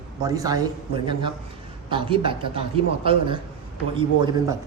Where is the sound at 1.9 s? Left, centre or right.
Centre.